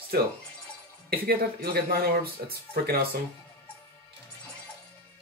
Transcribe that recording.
Still, if you get that, you'll get 9 orbs. That's freaking awesome.